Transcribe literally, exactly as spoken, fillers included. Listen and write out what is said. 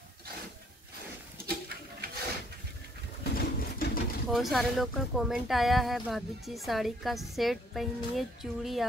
बहुत सारे लोग का कमेंट आया है, भाभी जी साड़ी का सेट पहनिए, चूड़ी।